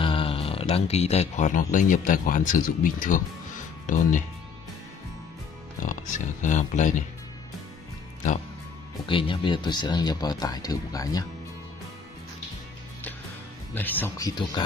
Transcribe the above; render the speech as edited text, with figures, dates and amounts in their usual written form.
Đăng ký tài khoản hoặc đăng nhập tài khoản sử dụng bình thường. Đó này. Đó, sẽ play này. Đó, ok nhé. Bây giờ tôi sẽ đăng nhập vào tải thử một cái nhé. Đây, sau khi tôi cài.